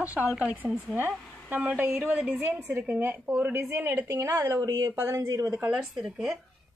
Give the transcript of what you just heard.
Shawl கலெக்ஷன்ஸுங்க. நம்மள்ட்ட 20 designs இருக்குங்க. இப்போ ஒரு டிசைன் எடுத்திங்கன்னா அதில் ஒரு 15-20 கலர்ஸ் இருக்குது.